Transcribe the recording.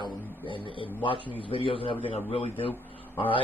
And watching these videos and everything. I really do. All right.